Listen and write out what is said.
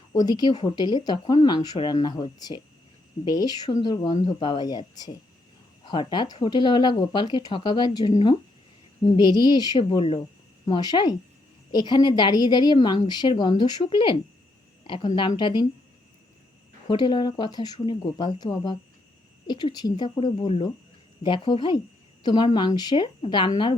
ওদিকে হোটেলে তখন মাংস রান্না হচ্ছে, বেশ সুন্দর গন্ধ পাওয়া যাচ্ছে। হঠাৎ হোটেলওয়ালা গোপালকে ঠকাবার জন্য বেরিয়ে এসে বলল, মশাই, এখানে দাঁড়িয়ে দাঁড়িয়ে মাংসের গন্ধ শুকলেন, এখন দামটা দিন। হোটেলওয়ালার কথা শুনে গোপাল তো অবাক, একটু চিন্তা করে বলল, দেখো ভাই, তোমার মাংসের রান্নার।